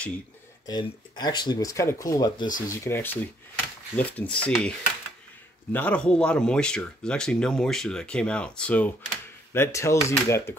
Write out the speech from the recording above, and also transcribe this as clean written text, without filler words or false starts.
Sheet. And actually what's kind of cool about this is you can actually lift and see not a whole lot of moisture. There's actually no moisture that came out. So that tells you that the